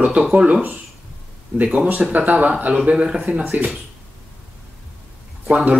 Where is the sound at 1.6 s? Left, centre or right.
Centre.